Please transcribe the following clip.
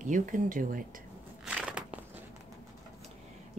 You can do it.